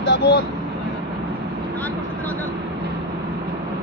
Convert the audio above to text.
বল।